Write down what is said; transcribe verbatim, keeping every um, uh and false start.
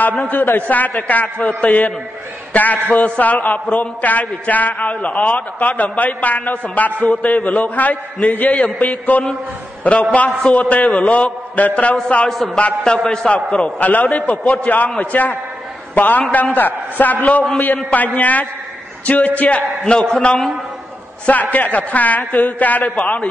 ហ្នឹងគឺដោយសារតែការធ្វើទាន ការធ្វើសិល អប់រំកាយវិចារឲ្យល្អ ក៏ដើម្បីបាននៅសម្បត្តិសួគ៌ទេវលោក។ ហើយនិយាយអំពីគុណរបស់សួគ៌ទេវលោកដែលត្រូវសោយសម្បត្តិទៅឲ្យសពគ្រប់។ ឥឡូវនេះព្រះពុទ្ធជាអង្គម្ចាស់ ព្រះអង្គដឹងថាសត្វលោកមានបញ្ញាជឿជាក់នៅក្នុងសក្កថា គឺការដែលព្រះអង្គ